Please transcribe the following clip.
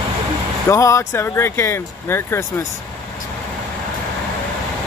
Go Hawks, have a great game. Merry Christmas.